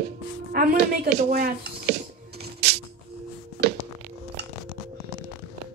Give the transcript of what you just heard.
I'm gonna make a door out.